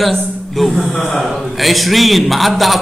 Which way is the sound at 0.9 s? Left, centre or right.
Left.